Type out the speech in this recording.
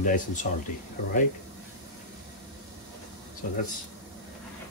Nice and salty, all right? So that's